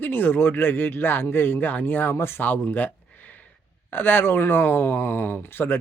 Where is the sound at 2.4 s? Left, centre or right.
Left.